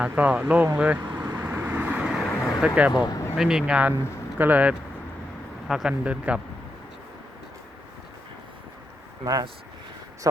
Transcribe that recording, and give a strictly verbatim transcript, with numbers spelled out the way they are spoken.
ก็โล่งเลย ถ้าแกบอกไม่มีงานก็เลย พากันเดินกลับ มา